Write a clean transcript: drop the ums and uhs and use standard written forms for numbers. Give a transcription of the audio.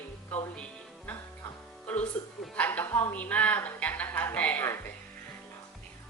เกาหลีเนาะ ครับ ก็รู้สึกผูกพันกับห้องนี้มากเหมือนกันนะคะ แต่ ร้องไห้ไปห้ารอบแล้ว